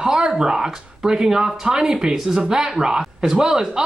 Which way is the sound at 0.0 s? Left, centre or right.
Centre.